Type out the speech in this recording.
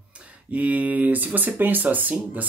E se você pensa assim, dessa